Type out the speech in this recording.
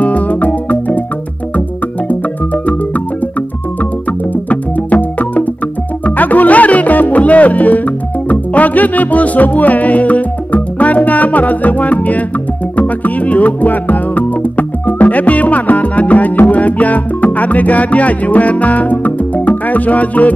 Agụleri na Mulerie, ọ gịnị bụ nsogbu ee? Nwanne amarazi nwanne ya maka iri okwu ana ebe ịma na ana dị anyị wee bịa, anị ga-adị anyị wee na ka anyị chọọzi obi.